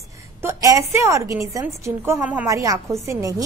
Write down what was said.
तो ऐसे ऑर्गेनिजम्स जिनको हम हमारी आंखों से नहीं